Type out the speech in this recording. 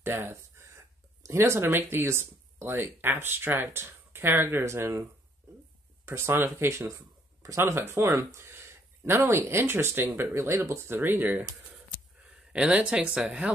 Death. He knows how to make these, like, abstract characters in personified form not only interesting, but relatable to the reader. And that takes a hell